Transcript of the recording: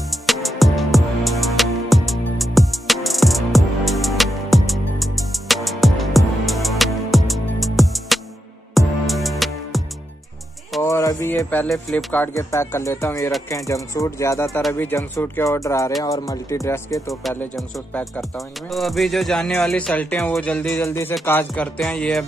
और अभी ये पहले फ्लिपकार्ट के पैक कर लेता हूँ। ये रखे हैं जंपसूट, ज़्यादातर अभी जंपसूट के ऑर्डर आ रहे हैं और मल्टी ड्रेस के, तो पहले जंपसूट पैक करता हूँ इनमें। तो अभी जो जाने वाली शर्टें हैं वो जल्दी जल्दी से काज करते हैं। ये।